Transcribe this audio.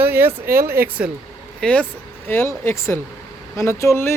S L XL, S L XL, মানে 40।